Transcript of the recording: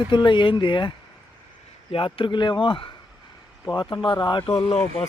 పరిస్థితుల్లో ఏంది, యాత్రికులేమో పోతున్నారు ఆటోల్లో, బస్సు.